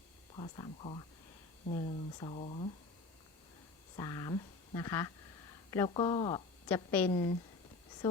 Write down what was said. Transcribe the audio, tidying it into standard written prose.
พอ3คอ1 2 3นะคะ แล้วก็จะเป็นโซ่